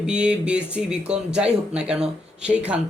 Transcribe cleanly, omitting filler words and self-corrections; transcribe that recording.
BA, BSc, BCom যাই হোক না কেন, সেইখান।